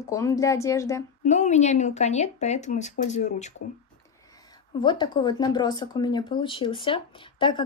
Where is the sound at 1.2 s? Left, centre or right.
Left.